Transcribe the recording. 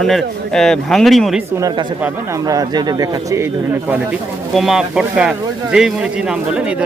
ধরনের ভাঙড়ি মরিচ ওনার কাছে পাবেন। আমরা যেটা দেখাচ্ছি এই ধরনের কোয়ালিটি, কমা ফটকা যেই মরিচই নাম বলেন এই।